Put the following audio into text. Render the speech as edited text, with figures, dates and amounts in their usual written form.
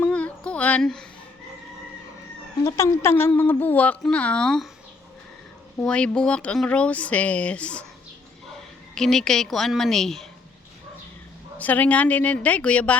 Mga kuan. Mga tangtang ang mga buwak na oh. Way buwak ang roses. Kini kay kuan man eh. Saringan din day guyaba.